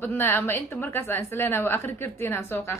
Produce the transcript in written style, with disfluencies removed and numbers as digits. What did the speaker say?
Badnaa ama inta markaas aan isleenahay waa akhri kartiin aan soo.